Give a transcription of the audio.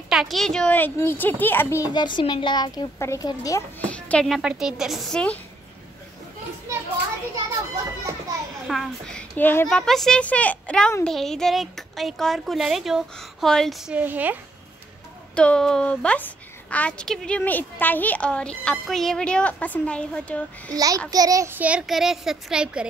टाकी जो नीचे थी, अभी इधर सीमेंट लगा के ऊपर कर दिया, चढ़ना पड़ता है इधर से। इसमें बहुत ही ज़्यादा वक्त लगता है। हाँ, ये है वापस से इसे राउंड है। इधर एक और कूलर है जो हॉल से है। तो बस आज की वीडियो में इतना ही, और आपको ये वीडियो पसंद आई हो तो लाइक करें, शेयर करें, सब्सक्राइब करें।